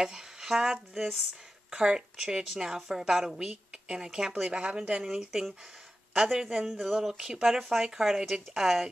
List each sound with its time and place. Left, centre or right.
0.0 s speech: centre
3.3 s speech: centre
5.1 s speech: centre